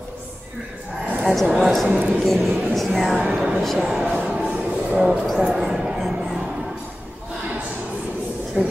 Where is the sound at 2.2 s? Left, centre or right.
Centre.